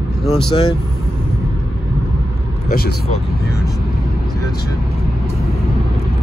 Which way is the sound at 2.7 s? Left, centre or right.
Left.